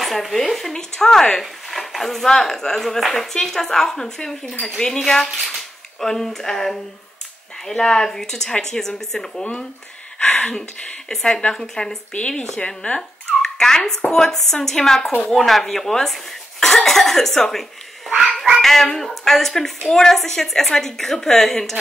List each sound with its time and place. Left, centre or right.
0.0 s speech: centre
1.4 s a woman's voice: centre
9.4 s a woman's voice: centre
11.1 s a woman's voice: centre
12.1 s a woman's voice: left; by 21.7 s centre